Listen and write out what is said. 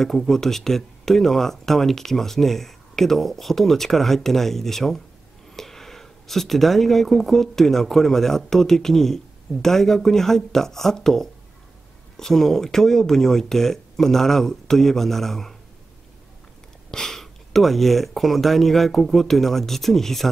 国語としてというのはたまに聞きますね。けどほとんど力入ってないでしょ。そして第二外国語というのはこれまで圧倒的に大学に入った後、その教養部において、習うといえば習う。とはいえ、この第二外国語というのが実に悲惨。